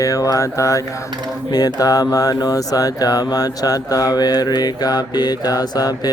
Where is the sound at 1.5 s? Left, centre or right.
Left.